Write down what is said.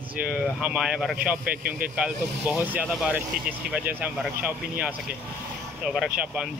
हम आए वर्कशॉप पे, क्योंकि कल तो बहुत ज़्यादा बारिश थी जिसकी वजह से हम वर्कशॉप भी नहीं आ सके, तो वर्कशॉप बंद।